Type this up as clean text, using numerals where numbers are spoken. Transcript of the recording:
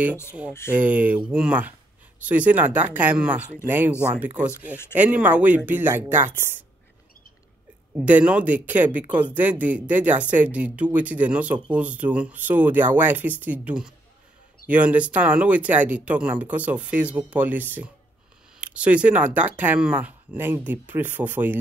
Woman. So he say na that kind man na him want, because any man wey be like that, dem no dey care, because dem theirself dey do wetin dem no suppose do, so their wife fit still do. You understand? I know wetin I dey talk now because of Facebook policy. So he say na that kind man na him dey pray for for him.